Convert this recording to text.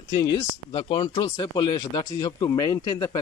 Thing is the control safe pollination, that is you have to maintain the